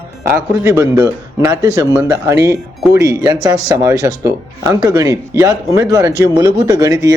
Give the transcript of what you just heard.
आकृतीबंध, नातेसंबंध आणि कोडी यांचा समावेश असतो. अंकगणित: यात उमेदवारांची मूलभूत गणितीय.